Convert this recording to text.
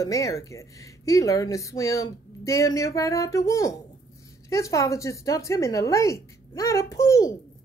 American. He learned to swim damn near right out the womb. His father just dumped him in a lake, not a pool.